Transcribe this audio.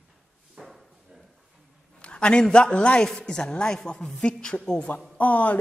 And in that life is a life of victory over all.